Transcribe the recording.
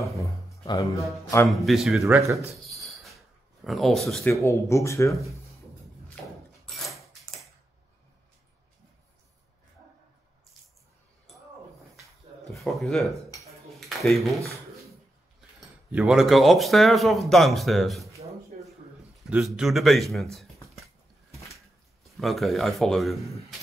I'm busy with record. And also still old books here. The fuck is that? Cables. You want to go upstairs or downstairs? Downstairs first. Just do the basement. Okay, I follow you.